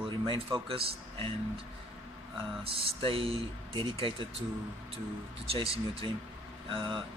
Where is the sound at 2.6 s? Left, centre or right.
Right.